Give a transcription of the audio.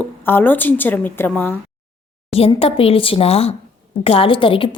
ఆలోచించరు మిత్రమా. ఎంత పీల్చినా గాలి తరిగిపో.